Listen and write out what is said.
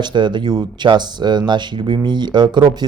Бачите, даю час нашій любимій коробці.